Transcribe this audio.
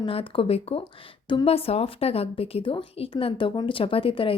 ನಾದ್ಕೋಬೇಕು. ತುಂಬ ಸಾಫ್ಟಾಗಿ ಆಗಬೇಕಿದು. ಈಗ ನಾನು ತೊಗೊಂಡು ಚಪಾತಿ ಥರ.